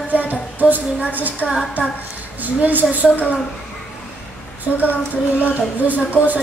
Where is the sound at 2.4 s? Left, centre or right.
Right.